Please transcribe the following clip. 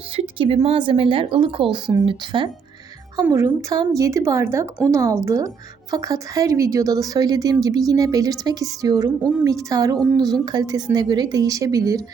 Süt gibi malzemeler ılık olsun lütfen. Hamurum tam 7 bardak un aldı. Fakat her videoda da söylediğim gibi yine belirtmek istiyorum. Un miktarı ununuzun kalitesine göre değişebilir.